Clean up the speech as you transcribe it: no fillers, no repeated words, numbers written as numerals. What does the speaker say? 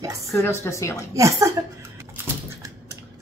Yes. Kudos to sealing. Yes.